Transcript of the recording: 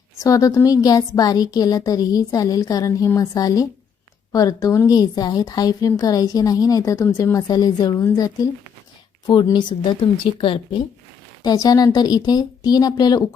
So आता तुम्ही gas बारीक केला तरीही चालेल, कारण हे मसाले परतवून घ्यायचे आहेत. हाय फ्लेम करायचे नाही, नाहीतर तुमचे मसाले जळून जातील, फोडणीसुद्धा तुमची करपेल. त्याच्यानंतर इथे 3 आपल्याला.